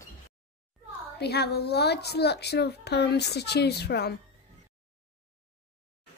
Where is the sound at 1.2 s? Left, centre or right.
Left.